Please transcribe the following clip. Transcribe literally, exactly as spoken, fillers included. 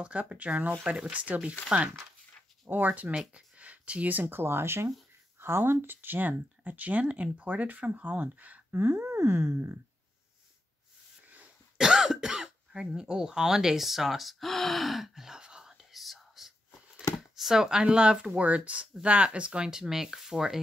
Bulk up a journal, but it would still be fun. Or to make, to use in collaging. Holland gin, a gin imported from Holland. Mmm. Pardon me. Oh, hollandaise sauce. I love hollandaise sauce. So I loved words. That is going to make for a